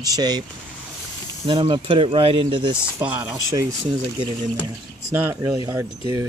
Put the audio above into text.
Shape. And then I'm going to put it right into this spot. I'll show you as soon as I get it in there. It's not really hard to do.